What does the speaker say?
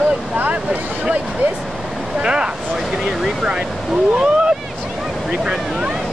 Like that, but if you're like this, you can't. Yeah. Oh, he's gonna get refried. What? Refried beans.